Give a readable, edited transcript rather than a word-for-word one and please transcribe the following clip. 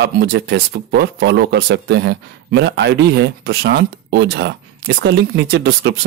आप मुझे फेसबुक पर फॉलो कर सकते हैं। मेरा आईडी है प्रशांत ओझा। इसका लिंक नीचे डिस्क्रिप्शन।